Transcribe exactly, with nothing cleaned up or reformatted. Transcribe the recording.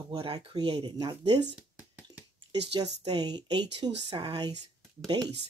What I created. Now this is just a A two size base.